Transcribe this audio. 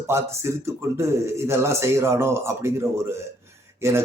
பார்த்து சிரித்து கொண்டு இதெல்லாம் செய்கிறானோ அப்படிங்கிற ஒரு எனக்கு.